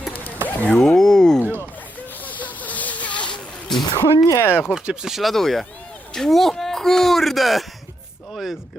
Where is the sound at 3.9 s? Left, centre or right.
Left.